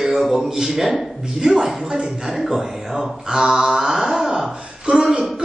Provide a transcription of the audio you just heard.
옮기시면 미래 완료가 된다는 거예요. 아, 그러니까.